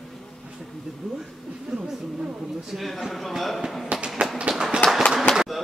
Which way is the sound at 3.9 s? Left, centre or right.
Right.